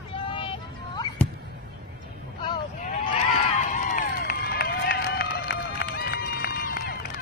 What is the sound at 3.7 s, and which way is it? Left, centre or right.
Run, left.